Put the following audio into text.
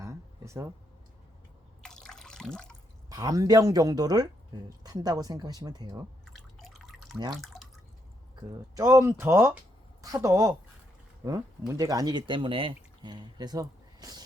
그래서 반병 정도를 탄다고 생각하시면 돼요. 그냥 좀 더 타도 문제가 아니기 때문에, 그래서.